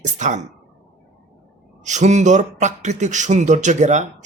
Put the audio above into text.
স্থান। সুন্দর প্রাকৃতিক সৌন্দর্য ঘেরা।